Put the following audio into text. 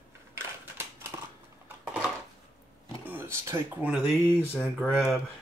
Let's take one of these and grab